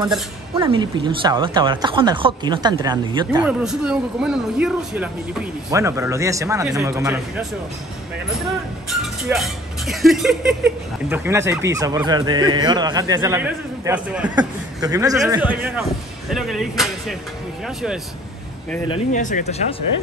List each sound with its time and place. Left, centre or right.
0.6 s speech: centre
3.4 s speech: centre
9.0 s speech: centre
18.9 s speech: left